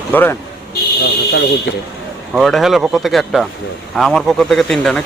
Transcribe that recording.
ধরেন। ওটা হেলোর পক্ষ থেকে একটা, আর আমার পক্ষ থেকে তিনটা নাকি?